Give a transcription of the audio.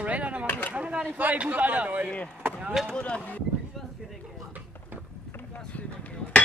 Rail, Alter, Mann, ich kann ja gar nicht voll gut, Alter. Ja.